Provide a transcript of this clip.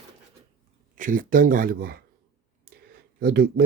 Çelikten galiba. Ya dökme.